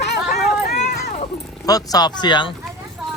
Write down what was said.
ทดสอบเสียง